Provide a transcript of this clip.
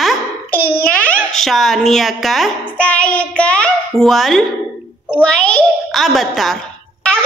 Inna. Syani'aka. Syani'aka. Wal. Wal. Abtar.